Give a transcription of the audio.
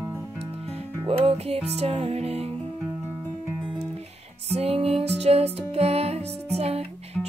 The world keeps turning. Singing's just to pass the time.